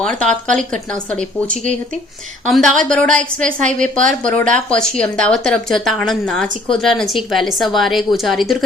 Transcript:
પણ તાત્કાલિક ઘટના સ્થળે પહોંચી ગઈ હતી. અમદાવાદ બરોડા એક્સપ્રેસ હાઈવે પર બરોડા પછી અમદાવાદ તરફ જતા આણંદના ચીખોદરા નજીક વહેલી સવારે ગોજારી.